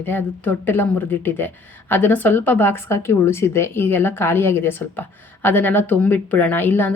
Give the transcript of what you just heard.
ಅದು ತೊಟ್ಟೆಲ್ಲ ಮುರಿದಿಟ್ಟಿದೆ. ಅದನ್ನು ಸ್ವಲ್ಪ ಬಾಕ್ಸ್ಗೆ ಹಾಕಿ ಉಳಿಸಿದ್ದೆ. ಈಗೆಲ್ಲ ಖಾಲಿಯಾಗಿದೆ ಸ್ವಲ್ಪ. ಅದನ್ನೆಲ್ಲ ತುಂಬಿಟ್ಬಿಡೋಣ, ಇಲ್ಲಾಂದರೆ.